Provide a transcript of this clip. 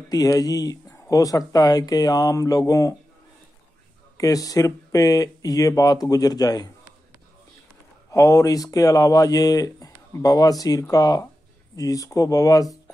है जी। हो सकता है कि आम लोगों के सिर पे ये बात गुजर जाए। और इसके अलावा ये बवासीर का, जिसको बवा।